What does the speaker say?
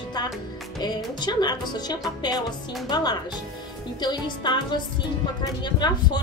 Tá? Não tinha nada, só tinha papel, assim, embalagem. Então ele estava assim, com a carinha pra fora.